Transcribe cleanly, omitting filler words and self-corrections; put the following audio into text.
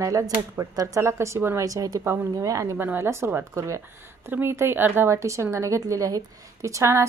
झटपट. तर चला कशी बनवायची आहे ते पाहून घेऊया आणि बनवायला सुरुवात करूया. तर मी इथे अर्धा वाटी शेंगदाणे घेतलेले आहेत, ते छान.